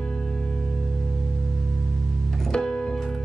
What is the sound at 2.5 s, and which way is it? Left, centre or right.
Keyboard, centre.